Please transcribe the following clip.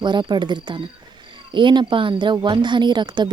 ವರ ಪಡೆದಿರ್ತಾನೆ. ಏನಪ್ಪ ಅಂದ್ರೆ ಒಂದು ಹನಿ ರಕ್ತ.